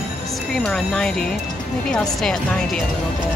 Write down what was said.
Screamer on 90. Maybe I'll stay at 90 a little bit.